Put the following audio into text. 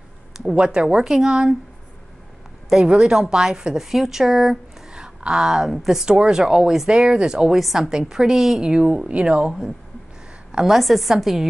what they're working on. They really don't buy for the future. The stores are always there. There's always something pretty. You know, unless it's something